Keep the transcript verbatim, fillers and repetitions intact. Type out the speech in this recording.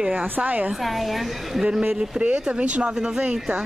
A saia? Saia. Vermelho e preta, vinte e nove reais e noventa centavos.